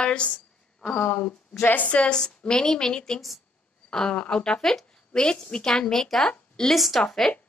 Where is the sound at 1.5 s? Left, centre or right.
Left.